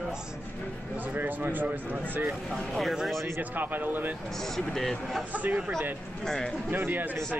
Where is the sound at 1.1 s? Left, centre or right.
Right.